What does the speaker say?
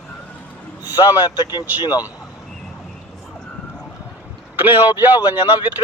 Саме таким чином. Книга Об'явлення нам відкриває.